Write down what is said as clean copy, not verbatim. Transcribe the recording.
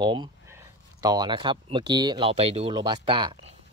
ผม ต่อนะครับ เมื่อกี้เราไปดูโรบัสต้า